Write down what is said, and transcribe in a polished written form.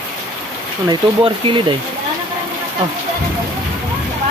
Ano, tubo ar kilid ay. Oh.